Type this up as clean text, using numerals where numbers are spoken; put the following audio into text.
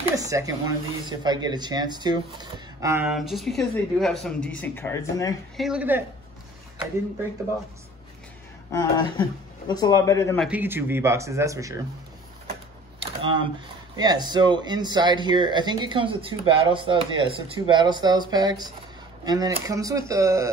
Get a second one of these if I get a chance to, just because they do have some decent cards in there. Hey, look at that. I didn't break the box. Looks a lot better than my Pikachu V boxes, that's for sure. Yeah, so inside here, I think it comes with two Battle Styles. Yeah, so two Battle Styles packs. And then it comes with a